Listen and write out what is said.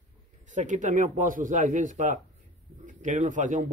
Isso aqui também eu posso usar às vezes para querendo fazer um